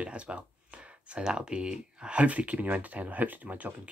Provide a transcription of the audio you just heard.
That as well. So that'll be hopefully keeping you entertained. I'll hopefully do my job and